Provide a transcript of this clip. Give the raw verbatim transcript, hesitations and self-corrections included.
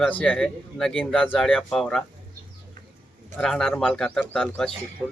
असे आहे नगिंदा जाड्या पावरा, राहणार मालकातर, तालुका शिरपूर.